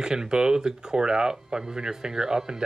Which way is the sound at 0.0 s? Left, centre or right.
Centre.